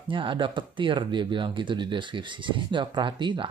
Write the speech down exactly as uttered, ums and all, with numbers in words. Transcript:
Ada petir, dia bilang gitu di deskripsi. Saya nggak perhatiin.